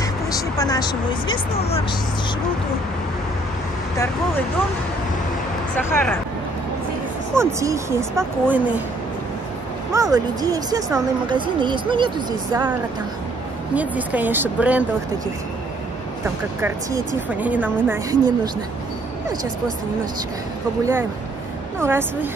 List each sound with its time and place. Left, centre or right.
0.0 s speech: centre
5.8 s speech: centre
7.3 s speech: centre
9.9 s speech: centre
13.7 s speech: centre
17.3 s speech: centre
20.8 s speech: centre